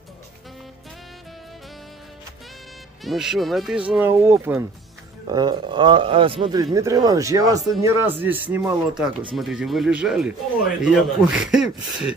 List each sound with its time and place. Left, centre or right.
3.0 s a man's voice: centre